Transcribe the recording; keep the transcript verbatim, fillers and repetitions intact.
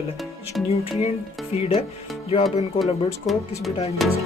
है। Nutrient feed है जो आप इनको लवर्स को किसी भी टाइम दे सकते।